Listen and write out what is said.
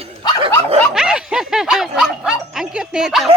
Ang cute nito.